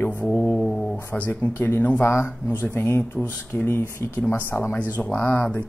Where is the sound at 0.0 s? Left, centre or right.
Left.